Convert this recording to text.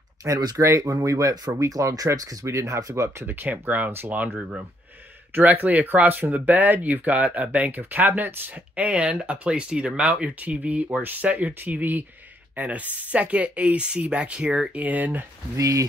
And it was great when we went for week-long trips because we didn't have to go up to the campground's laundry room. Directly across from the bed, you've got a bank of cabinets and a place to either mount your TV or set your TV, and a second AC back here in the